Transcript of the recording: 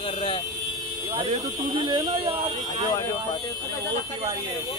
कर रहा है? अरे तो तू भी लेना यार। आगे आगे। वो तिवारी है।